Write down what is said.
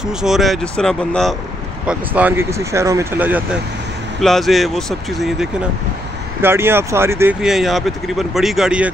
महसूस हो रहा है जिस तरह बंदा पाकिस्तान के किसी शहरों में चला जाता है, प्लाजे वो सब चीज़ें। ये देखें ना, गाड़ियाँ आप सारी देख रही हैं यहाँ पे, तकरीबन बड़ी गाड़ी है।